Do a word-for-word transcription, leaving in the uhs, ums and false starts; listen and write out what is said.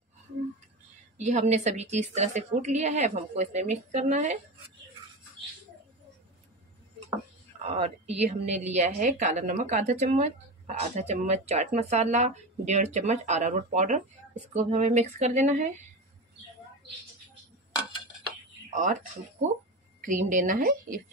ये हमने सभी चीज़ इस तरह से कूट लिया है। अब हमको इसमें मिक्स करना है। और ये हमने लिया है काला नमक आधा चम्मच, आधा चम्मच चाट मसाला, डेढ़ चम्मच अरारोट पाउडर। इसको भी हमें मिक्स कर लेना है। और हमको क्रीम लेना है। ये।